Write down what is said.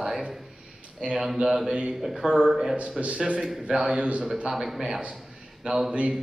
And they occur at specific values of atomic mass. Now, the